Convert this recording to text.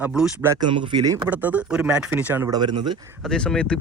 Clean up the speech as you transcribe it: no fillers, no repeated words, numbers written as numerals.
Bluish black നമുക്ക് feel ചെയ്യും. ഇവിടുത്തത് ഒരു മാറ്റ് ഫിനിഷാണ് ഇവിടെ വരുന്നത്. അതേസമയത്ത്.